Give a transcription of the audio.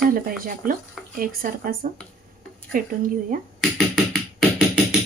झालं पाहिजे आपलं, एकसारखं असं फेटून घेऊया.